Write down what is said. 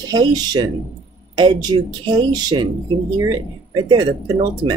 Education, education. You can hear it right there, the penultimate.